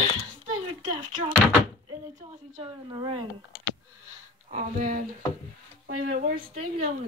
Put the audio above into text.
Stinger death drop, and they toss each other in the ring. Oh man. Wait a minute, where's Sting going?